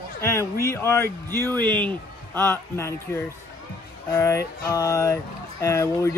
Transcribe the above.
And we are doing manicures. All right, and what we're